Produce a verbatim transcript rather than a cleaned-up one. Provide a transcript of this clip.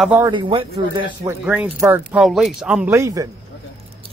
I've already went through this with Greensburg Police. I'm leaving. Okay.